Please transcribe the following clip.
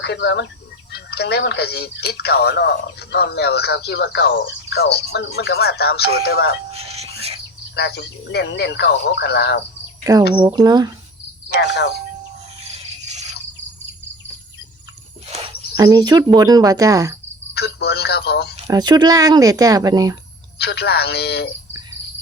คิดว่ามันจังได๋มันก็สิติดเก่าเนาะเนาะแม่ว่าครับคิดว่าเก่ามันก็มาตามสูตรแต่ว่าน่าสิเน้น96คั่นล่ะครับ 96เนาะ แม่นครับ อันนี้ชุดบนบ่จ้า ชุดบนครับผม ชุดล่างเดี๋ยวจ้าบัดนี้ ชุดล่างนี่